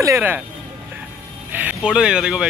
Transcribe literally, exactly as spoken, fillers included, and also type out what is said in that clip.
ले रहा है, फोटो ले रहा है, देखो भाई।